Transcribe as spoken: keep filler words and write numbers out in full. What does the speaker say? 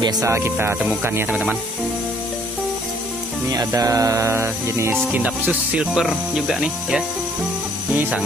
Biasa kita temukan ya teman-teman. Ini ada jenis Scindapsus silver juga nih ya. Ini sangat